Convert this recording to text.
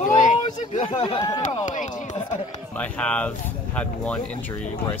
I have had one injury where I